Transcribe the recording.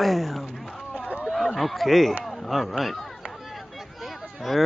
Bam. Okay. All right. There.